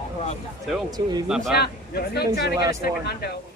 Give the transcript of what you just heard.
Two. Too easy. Not bad. Yeah, I'm still trying to get a second hundo.